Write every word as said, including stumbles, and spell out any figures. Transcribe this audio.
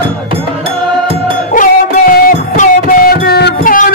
وما أخفى.